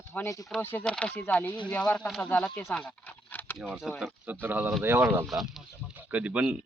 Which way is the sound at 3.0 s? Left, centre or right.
Left.